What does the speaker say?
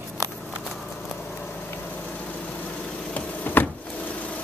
(no speech)